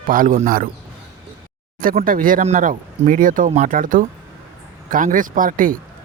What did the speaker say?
పాల్గొన్నారు. చింతకుంట విజయరమణారావు మీడియాతో మాట్లాడుతూ కాంగ్రెస్ పార్టీ.